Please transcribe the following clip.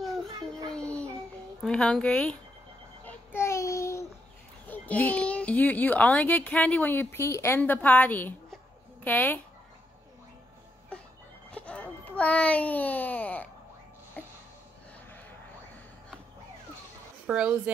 You hungry? You only get candy when you pee in the potty. Okay? Frozen.